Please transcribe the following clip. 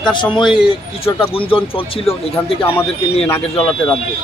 তার সময় কিছু একটা গুঞ্জন চলছিল, এখান থেকে আমাদেরকে নিয়ে নাগেরজলাতে রাখবে।